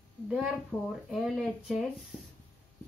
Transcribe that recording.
Therefore, LHS.